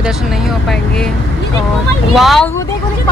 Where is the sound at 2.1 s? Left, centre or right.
Centre.